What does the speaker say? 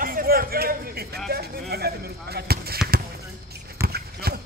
Work, nigga. I got the middle. I got the middle. 23. Yep.